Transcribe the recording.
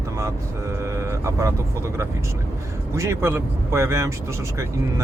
Temat aparatów fotograficznych. Później pojawiają się troszeczkę inne.